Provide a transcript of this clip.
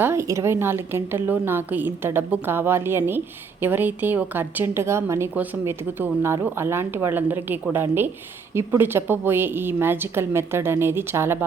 24 గంటల్లో నాకు ఇంత డబ్బు కావాలి అని ఎవరైతే ఒక అర్జెంటుగా మనీ కోసం వెతుకుతూ ఉన్నారో అలాంటి వాళ్ళందరికీ కూడా అండి ఇప్పుడు చెప్పబోయే ఈ మ్యాజికల్ మెథడ్ అనేది చాలా బాగా.